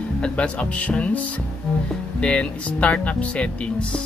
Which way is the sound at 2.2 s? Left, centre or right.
Centre.